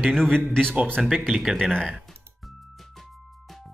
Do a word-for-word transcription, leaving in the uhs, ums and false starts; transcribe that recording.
Continue with this option पे click कर देना है।